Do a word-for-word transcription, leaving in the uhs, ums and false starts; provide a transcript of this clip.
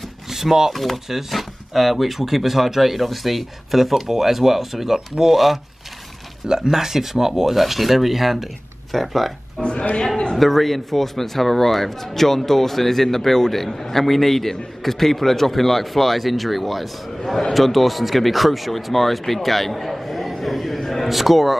Smart waters, uh, which will keep us hydrated, obviously, for the football as well. So we've got water, like massive smart waters, actually. They're really handy. Fair play. The reinforcements have arrived. John Dawson is in the building, and we need him because people are dropping like flies injury-wise. John Dawson's gonna be crucial in tomorrow's big game. Scorer.